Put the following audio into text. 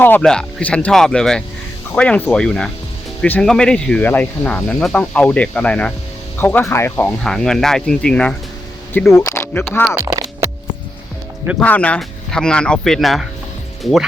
อบเลยอะคือฉันชอบเลยเว้ยเขาก็ยังสวยอยู่นะ คือฉันก็ไม่ได้ถืออะไรขนาดนั้นว่าต้องเอาเด็กอะไรนะเขาก็ขายของหาเงินได้จริง ๆ นะ คิดดูนึกภาพ นึกภาพนะทำงานออฟฟิศนะโอ้